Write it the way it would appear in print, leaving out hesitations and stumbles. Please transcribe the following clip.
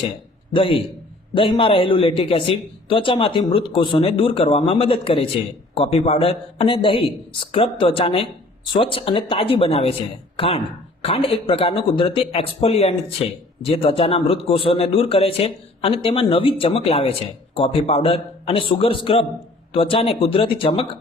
છે. દહીં. દહીંમાં રહેલું લેક્ટિક એસિડ ત્વચામાંથી મૃત કોષોને દૂર કરવામાં મદદ કરે છે. કોફી પાવડર અને દહીં સ્ક્રબ ત્વચાને સ્વચ્છ અને તાજી બનાવે છે. ખાંડ. ખાંડ એક પ્રકારનું કુદરતી એક્સફોલિયન્ટ છે, જે ત્વચાના મૃત કોષોને દૂર કરે છે અને તેમાં નવી ચમક લાવે છે. કોફી પાવડર અને સુગર સ્ક્રબ ત્વચાને કુદરતી ચમક.